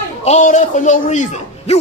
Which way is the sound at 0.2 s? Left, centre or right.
Left.